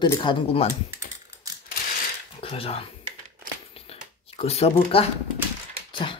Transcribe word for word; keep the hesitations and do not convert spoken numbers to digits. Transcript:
들이 가는구만. 그럼 이거 써볼까? 자.